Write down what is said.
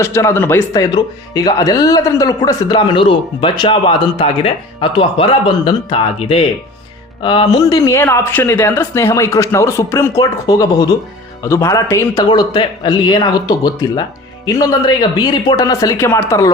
ಜನ ಅದನ್ನು ಬಯಸ್ತಾ ಇದ್ರು. ಈಗ ಅದೆಲ್ಲದರಿಂದಲೂ ಕೂಡ ಸಿದ್ದರಾಮಯ್ಯನವರು ಬಚಾವಾದಂತಾಗಿದೆ ಅಥವಾ ಹೊರ ಬಂದಂತಾಗಿದೆ. ಮುಂದಿನ ಏನು ಆಪ್ಷನ್ ಇದೆ ಅಂದ್ರೆ, ಸ್ನೇಹಮಯಿ ಕೃಷ್ಣ ಅವರು ಸುಪ್ರೀಂ ಕೋರ್ಟ್ಗೆ ಹೋಗಬಹುದು. ಅದು ಬಹಳ ಟೈಮ್ ತಗೊಳ್ಳುತ್ತೆ, ಅಲ್ಲಿ ಏನಾಗುತ್ತೋ ಗೊತ್ತಿಲ್ಲ. ಇನ್ನೊಂದಂದ್ರೆ ಈಗ ಬಿ ರಿಪೋರ್ಟ್ ಅನ್ನ ಸಲ್ಲಿಕೆ ಮಾಡ್ತಾರಲ್ಲ.